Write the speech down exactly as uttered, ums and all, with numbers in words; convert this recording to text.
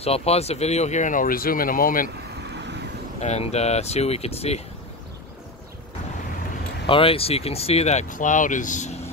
So I'll pause the video here and I'll resume in a moment and uh, see what we could see. All right, so you can see that cloud is